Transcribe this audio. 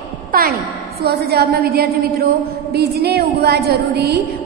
પાણી. શું આવશે જવાબમાં, વિદ્યાર્થી મિત્રો? બીજને ઉગવા જરૂરી.